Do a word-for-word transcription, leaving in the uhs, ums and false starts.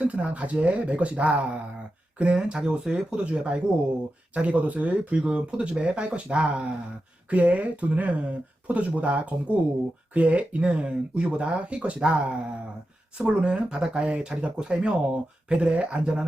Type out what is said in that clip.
튼튼한 가지에 맬 것이다. 그는 자기 옷을 포도주에 빨고 자기 겉옷을 붉은 포도즙에 빨 것이다. 그의 두 눈은 포도주보다 검고 그의 이는 우유보다 힐 것이다. 스불론은 바닷가에 자리 잡고 살며 배들의 안전한